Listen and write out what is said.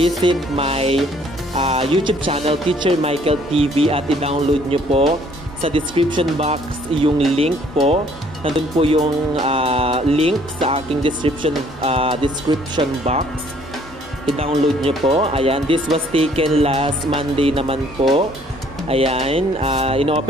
Visit my YouTube channel, Teacher Michael TV, at i-download nyo po sa description box yung link po. Nandun po yung link sa aking description box. I-download nyo po. Ayan, this was taken last Monday naman po. Ayan, ino-open